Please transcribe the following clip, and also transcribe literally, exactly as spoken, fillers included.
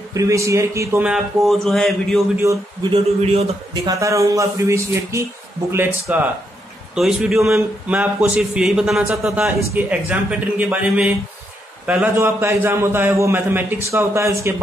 Previous year की, तो मैं आपको जो है video video video to video दिखाता रहूंगा प्रीवियस ईयर की बुकलेट्स का। तो इस वीडियो में मैं आपको सिर्फ यही बताना चाहता था इसके एग्जाम पैटर्न के बारे में। पहला जो आपका एग्जाम होता है वो मैथमेटिक्स का होता है, उसके।